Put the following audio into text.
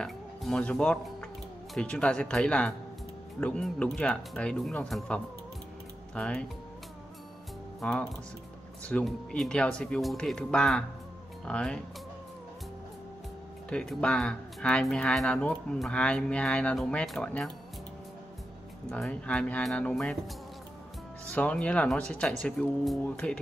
Motherboard thì chúng ta sẽ thấy là đúng, đúng chưa ạ? Đấy, đúng dòng sản phẩm. Đấy. Nó sử dụng Intel CPU thế hệ thứ ba. Đấy. Thế hệ thứ ba, 22 nanomet các bạn nhé. Đấy, 22 nanomet. Có nghĩa là nó sẽ chạy CPU thế hệ thứ.